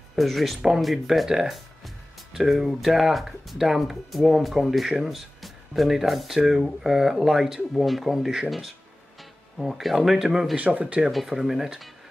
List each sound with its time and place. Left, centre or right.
0.1 s speech: centre
9.6 s speech: centre
10.5 s speech: right
11.1 s speech: centre